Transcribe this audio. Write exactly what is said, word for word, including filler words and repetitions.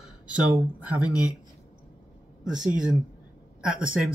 So having it the season at the same